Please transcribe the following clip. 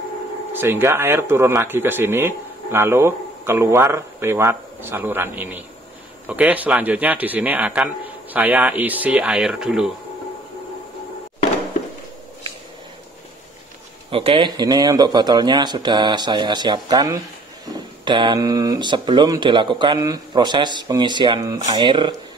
Sehingga air turun lagi ke sini, lalu keluar lewat saluran ini. Oke, selanjutnya di sini akan saya isi air dulu. Oke, ini untuk botolnya sudah saya siapkan. Dan sebelum dilakukan proses pengisian air,